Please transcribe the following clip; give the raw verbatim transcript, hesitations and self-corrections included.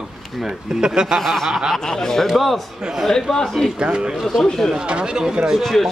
Nee, niet. Hey Bas! Hey Basie! Kaas.